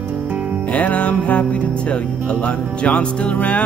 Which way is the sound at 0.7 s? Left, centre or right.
Left.